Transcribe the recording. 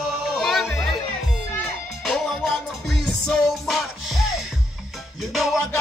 Money. Oh, I want to be so much. You know I got.